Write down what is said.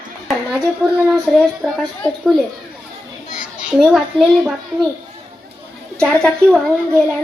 माझे पूर्ण नाव श्रेयस प्रकाश पचकुले. मी वाचलेली बातमी, चारचाकी वाहून गेल्या.